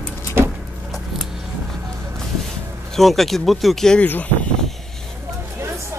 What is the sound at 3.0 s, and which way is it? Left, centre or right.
Speech, centre.